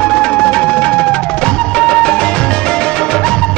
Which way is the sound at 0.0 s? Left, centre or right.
Left.